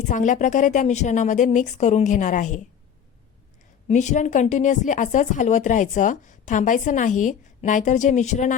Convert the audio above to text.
चांगल्या प्रकारे त्या मिश्रणामध्ये मिक्स करून घेणार आहे. मिश्रण कंटिन्युअसली असंच हलवत राहायचं, थांबायचं नाही, नाहीतर जे मिश्रण